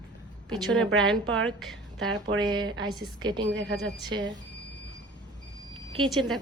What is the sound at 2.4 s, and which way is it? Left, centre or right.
A woman's voice, centre.